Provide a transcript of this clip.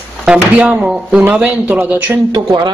Abbiamo una ventola da 140